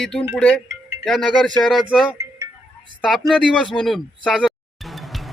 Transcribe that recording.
इथून पुढे या नगर शहराचं स्थापना दिवस म्हणून साजरा.